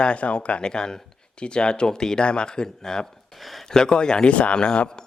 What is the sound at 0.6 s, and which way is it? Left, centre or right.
Speech, centre.